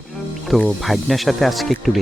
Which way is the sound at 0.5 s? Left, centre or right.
Centre.